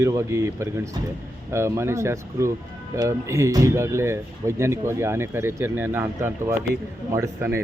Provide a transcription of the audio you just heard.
ಗಂಭೀರವಾಗಿ ಪರಿಗಣಿಸಿದೆ. ಮಾನ್ಯ ಶಾಸಕರು ಈಗಾಗಲೇ ವೈಜ್ಞಾನಿಕವಾಗಿ ಆನೆ ಕಾರ್ಯಾಚರಣೆಯನ್ನು ಹಂತ ಹಂತವಾಗಿ ಮಾಡಿಸ್ತಾನೆ.